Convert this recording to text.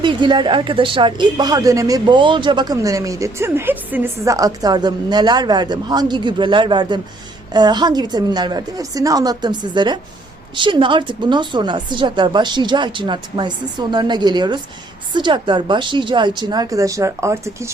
Bilgiler arkadaşlar, ilkbahar dönemi bolca bakım dönemiydi. Tüm hepsini size aktardım. Neler verdim, hangi gübreler verdim, hangi vitaminler verdim, hepsini anlattım sizlere. Şimdi artık bundan sonra sıcaklar başlayacağı için artık Mayıs'ın sonlarına geliyoruz. Sıcaklar başlayacağı için arkadaşlar artık hiç